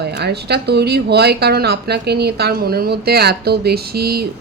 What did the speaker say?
আর সেটা তৈরি হয় কারণ আপনাকে নিয়ে তার মনের মধ্যে এত বেশি।